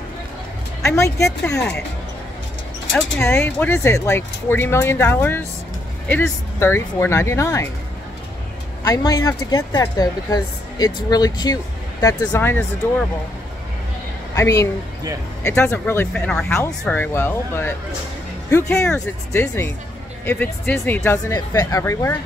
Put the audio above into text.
I might get that. Okay, what is it, like $40 million? It is $34.99. I might have to get that though because it's really cute. That design is adorable. I mean, it doesn't really fit in our house very well, but who cares? It's Disney. If it's Disney, doesn't it fit everywhere?